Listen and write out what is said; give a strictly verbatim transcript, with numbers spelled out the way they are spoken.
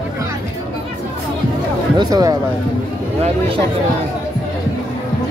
No sir, right. Right in shopping.